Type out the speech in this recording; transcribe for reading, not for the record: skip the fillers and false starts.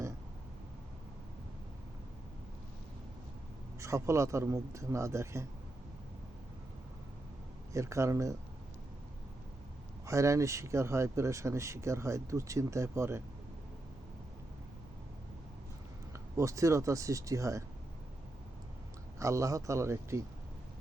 সফলতার মুখ না দেখে। এর কারণে হয়রানির শিকার হয়, পেরেশানির শিকার হয়, দুশ্চিন্তায় পড়ে, অস্থিরতা সৃষ্টি হয়। আল্লাহ তাআলার একটি।